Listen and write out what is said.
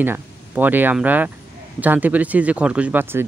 না। পরে আমরা জানতে পেরেছি যে খরগোশ বাচ্চা।